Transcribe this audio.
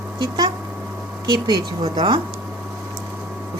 І так, кипить вода.